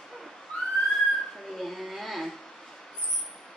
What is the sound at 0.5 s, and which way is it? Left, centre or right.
Whistling, left.